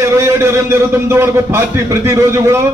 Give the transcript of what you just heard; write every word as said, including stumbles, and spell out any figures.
ఇరవై ఏడు, ఇరవై ఎనిమిది, ఇరవై తొమ్మిది వరకు పార్టీ ప్రతిరోజు కూడా.